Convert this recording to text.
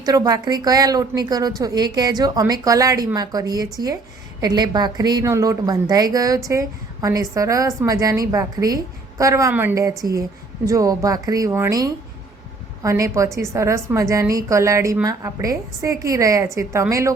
મિત્રો, ભાખરી કયા લોટની કરો છો એ કહેજો. અમે કલાડીમાં કરીએ છીએ. એટલે ભાખરીનો લોટ બંધાઈ ગયો છે અને સરસ મજાની ભાખરી કરવા માંડ્યા છીએ. જો, ભાખરી વણી અને પછી સરસ મજાની કલાડીમાં આપણે શેકી રહ્યા છીએ. તમે લોકો.